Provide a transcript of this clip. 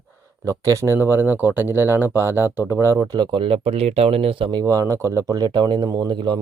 Location എന്ന് പറയുന്നത് കോട്ടയം ജില്ലയിലാണ്. പാലാ തൊടുപുഴ റൂട്ടിൽ കൊല്ലപ്പള്ളി ടൗണിന് സമീപമാണ്. കൊല്ലപ്പള്ളി ടൗണിൽ നിന്ന് 3 കിലോമീറ്റർ.